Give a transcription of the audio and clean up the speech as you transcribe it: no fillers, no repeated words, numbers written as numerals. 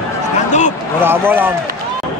Stand up. Well done, well done.